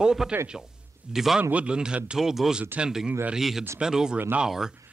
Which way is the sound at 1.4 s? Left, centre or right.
Right.